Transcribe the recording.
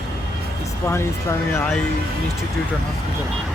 Ispahani Islami Eye Institute and Hospital.